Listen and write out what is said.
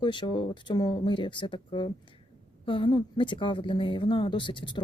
Що от в цьому мирі все так ну, не цікаво для неї. Вона досить відсторонена.